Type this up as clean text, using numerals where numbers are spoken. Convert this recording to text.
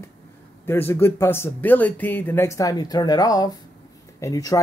There's a good possibility the next time you turn it off and you try